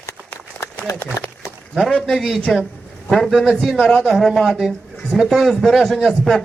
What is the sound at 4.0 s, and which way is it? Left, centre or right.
A man's voice, centre.